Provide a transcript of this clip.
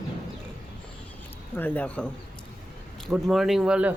দেখো, good morning বলো।